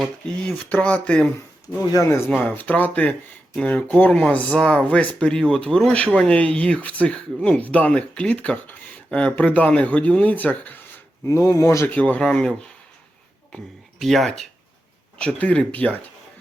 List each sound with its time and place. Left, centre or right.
0.6 s speech: centre
1.6 s speech: left
2.0 s speech: left
2.5 s speech: left
5.3 s speech: centre; by 10.8 s left
11.3 s speech: left
11.9 s speech: centre
14.0 s speech: centre
15.4 s speech: left